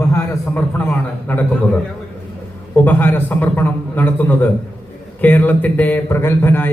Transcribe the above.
ഉപഹാര സമർപ്പണമാണ് നടക്കുന്നത്. ഉപഹാര സമർപ്പണം നടത്തുന്നത് കേരളത്തിന്റെ പ്രഗത്ഭനായ